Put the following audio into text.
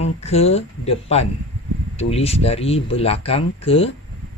Ke depan. Tulis dari belakang ke.